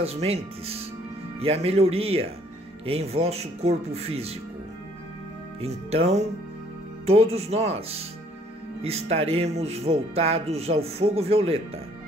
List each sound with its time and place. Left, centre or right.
0.0 s speech: right
5.6 s speech: right